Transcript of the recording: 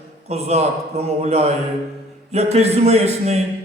Козак промовляє: який змисний.